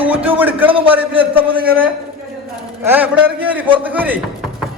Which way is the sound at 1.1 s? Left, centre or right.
Centre.